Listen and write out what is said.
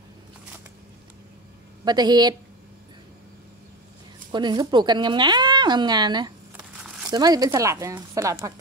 Butterhead คนอื่นเขาปลูกกันงามๆงามๆนะ ส่วนมากจะเป็นสลัดนะสลัดผัก